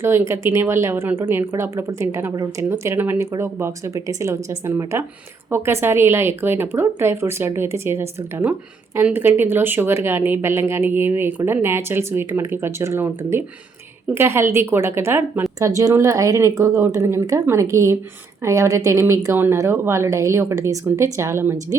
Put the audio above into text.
ఇంకా తినే వాళ్ళు ఎవరు ఉంటారు, నేను కూడా అప్పుడప్పుడు తింటాను, అప్పుడప్పుడు తిన్నాను. తినవన్నీ కూడా ఒక బాక్స్లో పెట్టేసి ఇలా ఉంచేస్తాను అనమాట. ఒక్కసారి ఇలా ఎక్కువైనప్పుడు డ్రై ఫ్రూట్స్ లడ్డు అయితే చేసేస్తుంటాను. ఎందుకంటే ఇందులో షుగర్ కానీ బెల్లం కానీ ఏవి వేయకుండా న్యాచురల్ స్వీట్ మనకి ఖర్జూరంలో ఉంటుంది. ఇంకా హెల్తీ కూడా కదా. మన ఖర్జూరంలో ఐరన్ ఎక్కువగా ఉంటుంది కనుక మనకి ఎవరైతే ఎనిమిక్గా ఉన్నారో వాళ్ళు డైలీ ఒకటి తీసుకుంటే చాలా మంచిది.